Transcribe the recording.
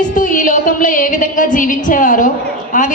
ఈ లోకంలో ఏ విధంగా జీవించేవారో ఆ.